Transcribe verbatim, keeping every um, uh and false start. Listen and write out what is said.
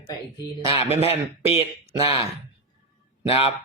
แปะอีกทีนึง อ่า เป็นแผ่นปิดนะ นะครับ